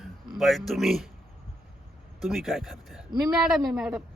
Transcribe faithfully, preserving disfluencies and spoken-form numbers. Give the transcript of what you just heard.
बाई, तुम्ही तुम्ही काय करता? मी मॅडम आहे, मॅडम.